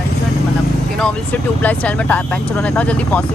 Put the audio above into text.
मतलब you know obviously tubeless style में tyre puncture होने था जल्दी पॉसिबल।